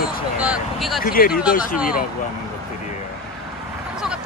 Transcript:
고개가 그게 리더십이라고 하는 것들이에요. 평소 같은.